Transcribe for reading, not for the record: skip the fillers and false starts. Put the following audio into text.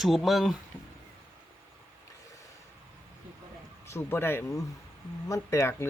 สูบมึง สูบบ่ได้ มันแตกหรือ